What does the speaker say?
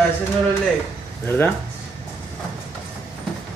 Ese no lo leo. ¿Verdad?